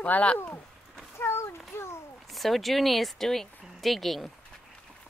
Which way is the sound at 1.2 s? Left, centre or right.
Left.